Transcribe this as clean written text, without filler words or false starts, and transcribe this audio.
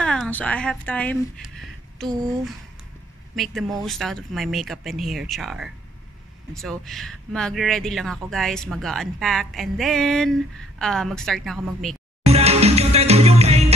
So, I have time to make the most out of my makeup and hair, char. So, magre-ready lang ako, guys. Mag-unpack and then mag-start na ako mag-makeup.